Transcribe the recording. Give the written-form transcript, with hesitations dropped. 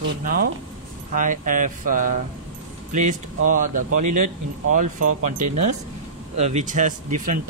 So now I have placed all the Colilert in all four containers, which has different